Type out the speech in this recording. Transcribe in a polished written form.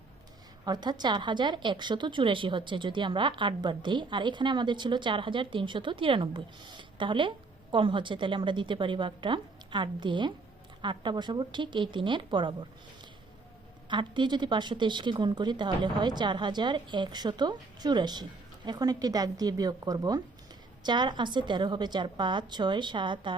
অর্থাৎ 4184 হচ্ছে যদি আমরা 8 বার দিই। আর এখানে আমাদের ছিল 4393, তাহলে কম হচ্ছে, তাহলে আমরা দিতে পারি বাঘটা 8 দিয়ে। 8টা বসাবো ঠিক এই 3-এর বরাবর। 8 দিয়ে যদি 523কে গুণ করি তাহলে হয় 4184। এখন একটি দাগ দিয়ে বিয়োগ করব। 4 আছে 13 হবে, 4 5 6 7 8।